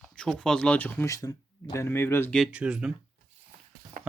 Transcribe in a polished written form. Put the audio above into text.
çok fazla acıkmıştım. Denemeyi biraz geç çözdüm.